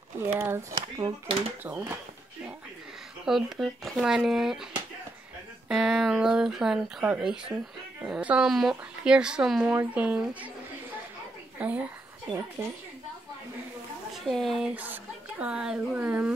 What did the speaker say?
Yeah, it's broken, so yeah. Little Big Planet and Little Planet Kart Racing. And here's some more games. Right here. Yeah, okay. Okay, Skyrim.